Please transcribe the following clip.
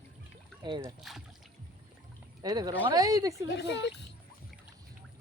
এই দেখো, এই দেখো রোমান, এই দেখছি, দেখো।